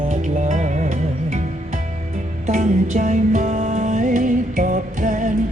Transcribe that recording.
ดลา ตั้งใจหมายตอบแทน